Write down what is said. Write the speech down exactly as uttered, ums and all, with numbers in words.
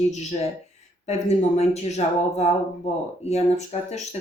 Że w pewnym momencie żałował, bo ja na przykład też